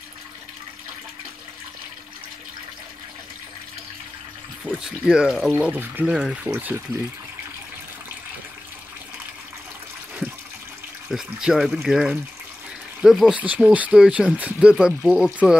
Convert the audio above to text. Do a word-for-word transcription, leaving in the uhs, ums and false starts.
Unfortunately, yeah, a lot of glare, unfortunately. There's the giant again. That was the small sturgeon that I bought uh,